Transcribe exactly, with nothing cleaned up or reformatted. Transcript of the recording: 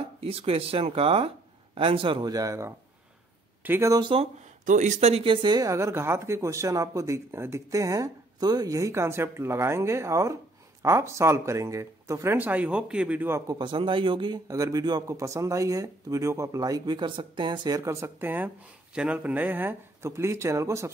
इस क्वेश्चन का आंसर हो जाएगा। ठीक है दोस्तों, तो इस तरीके से अगर घात के क्वेश्चन आपको दिखते हैं तो यही कॉन्सेप्ट लगाएंगे और आप सॉल्व करेंगे। तो friends, I hope कि ये वीडियो आपको पसंद आई होगी। अगर वीडियो आपको पसंद आई है तो वीडियो को आप लाइक भी कर सकते हैं, शेयर कर सकते हैं। चैनल पर नए हैं तो प्लीज चैनल को सब्सक्राइब।